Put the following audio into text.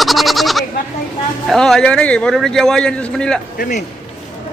May batay tama. Oh, ayaw na kay mao na giawayan sa Manila. Kani.